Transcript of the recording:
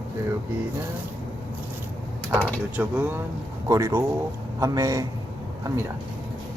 여기는 이쪽은 국거리로 판매합니다.